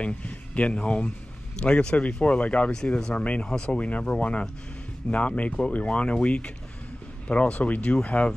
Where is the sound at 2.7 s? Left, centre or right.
Centre.